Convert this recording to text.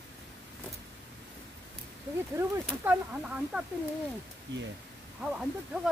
여기 드럽을 잠깐 안 땄더니 예. 안 덮여가.